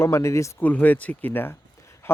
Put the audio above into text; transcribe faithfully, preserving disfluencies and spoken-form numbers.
মানের স্কুল হয়েছে কিনা।